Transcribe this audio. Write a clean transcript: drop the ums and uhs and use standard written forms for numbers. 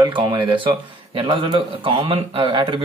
Common ಇದೆ. So ಎಲ್ಲದರಲ್ಲೂ common attribute.